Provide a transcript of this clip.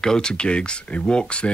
Go to gigs. He walks in.